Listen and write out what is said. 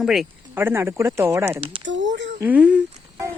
അവിടെ നടുക്കൂടെ തോടായിരുന്നു.